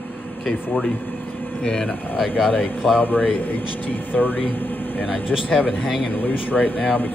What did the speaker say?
K40, and I got a Cloudray HT30, and I just have it hanging loose right now.